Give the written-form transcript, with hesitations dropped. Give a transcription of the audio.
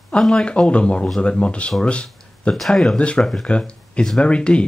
Unlike older models of Edmontosaurus, the tail of this replica is very deep.